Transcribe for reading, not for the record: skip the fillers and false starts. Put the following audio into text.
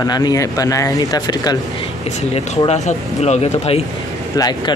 बनाया नहीं था फिर कल, इसलिए थोड़ा सा व्लॉग है। तो भाई लाइक कर।